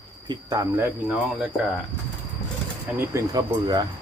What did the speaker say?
พริกตำแล้วพี่น้องแล้วก็ อันนี้เป็นข้าวเบื่อ